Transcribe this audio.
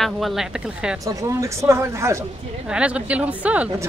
هو الله يعطيك الخير. تنطلب منك الصراحة واحد الحاجة. علاش غدير لهم ال solde؟